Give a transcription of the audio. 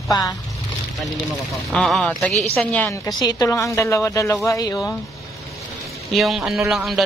Pa. Panlilima ko po. Oo, tagi-isa niyan. Kasi ito lang ang dalawa-dalawa eh, oh. Yung ano lang ang